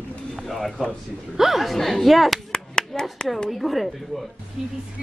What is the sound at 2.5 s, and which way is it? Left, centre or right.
Clapping, centre.